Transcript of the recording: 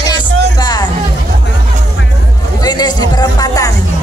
Finish depan. Finish di perempatan.